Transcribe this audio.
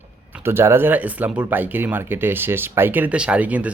তো যারা যারা ইসলামপুর পাইকারি মার্কেটে এসে পাইকারিতে শাড়ি কিনতে